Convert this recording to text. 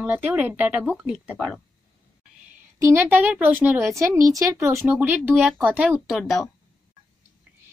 বাংলাতেও red data book লিখতে পারো। তিনের দাগের প্রশ্নে রয়েছে, নিচের প্রশ্নগুলির দু এক কথায় উত্তর দাও।